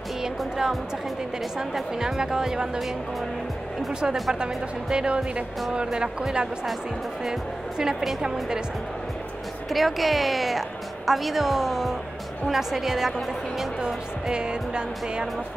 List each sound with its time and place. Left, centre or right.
0.2 s music: centre
1.6 s speech: centre
4.0 s speech: centre
7.2 s speech: centre
9.7 s a woman's voice: centre